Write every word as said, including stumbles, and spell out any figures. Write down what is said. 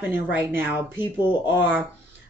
Happening right now. People are